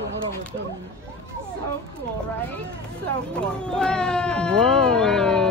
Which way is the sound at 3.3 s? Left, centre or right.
Centre.